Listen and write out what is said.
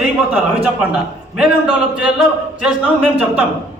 చేయబోతారు అవి చెప్పండి. మేమేం డెవలప్ చేయాలో చేసినాము మేము చెప్తాం.